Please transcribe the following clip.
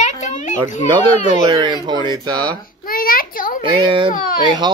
Another Galarian Ponyta. And a